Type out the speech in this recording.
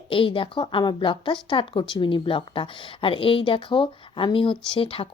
এই দেখো আমার ব্লগটা স্টার্ট করছি, মিনি ব্লগটা। আর এই দেখো আমি হচ্ছে ঠাকুর।